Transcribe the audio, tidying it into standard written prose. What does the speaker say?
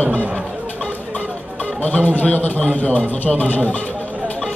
Madzia mówi, że ja tak na nią działam. Zaczęła drżeć.